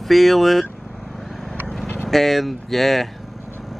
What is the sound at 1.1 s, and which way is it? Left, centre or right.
Vehicle, centre.